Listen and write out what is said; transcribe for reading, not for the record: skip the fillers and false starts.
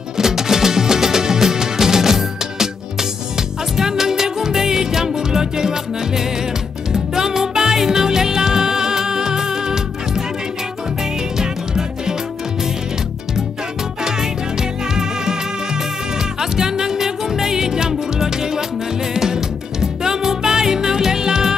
Askan ak néegum ndey jàmbur loo cay wax na leer, doomu baay nawle la. Askan ak néegum ndey jàmbur loo cay wax na leer, doomu baay nawle la.